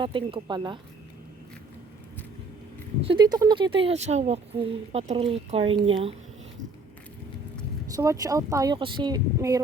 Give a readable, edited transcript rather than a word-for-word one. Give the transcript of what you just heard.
Dating ko pala. So dito ko nakita yung asawa ko, patrol car niya. So watch out tayo kasi mayroon.